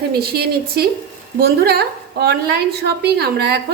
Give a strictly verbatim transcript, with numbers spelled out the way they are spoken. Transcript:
মিশিয়ে নিচ্ছি। বন্ধুরা, অনলাইন শপিং আমরা এখন।